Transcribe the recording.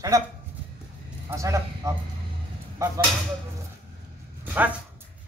Stand up. हाँ, stand up. आप बस बस बस।